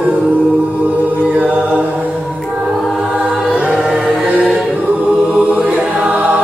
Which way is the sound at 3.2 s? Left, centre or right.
Centre.